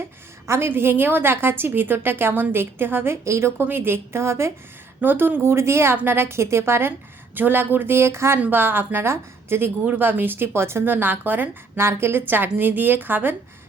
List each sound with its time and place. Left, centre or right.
0.0 s a sound: right
0.7 s a woman's voice: right
3.6 s a woman's voice: right
4.9 s a woman's voice: right
8.4 s a woman's voice: right
11.8 s speech: right